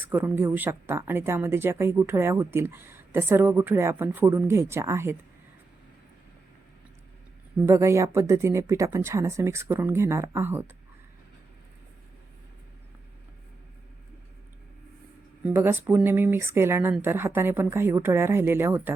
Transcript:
करून घेऊ शकता आणि त्यामध्ये ज्या काही गुठळ्या होतील त्या सर्व गुठळ्या आपण फोडून घ्यायच्या आहेत. बघा, या पद्धतीने पीठ आपण छान असं मिक्स करून घेणार आहोत. बघा, स्पूनने मी मिक्स केल्यानंतर हाताने पण काही गुठळ्या राहिलेल्या होत्या.